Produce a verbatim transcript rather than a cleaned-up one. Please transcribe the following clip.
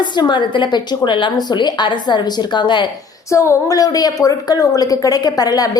August மாதத்துல பெற்றுக்கொள்ளலாம்னு சொல்லி அரசு அறிவிச்சிருக்காங்க. ஸோ உங்களுடைய பொருட்கள் உங்களுக்கு கிடைக்க பெறல.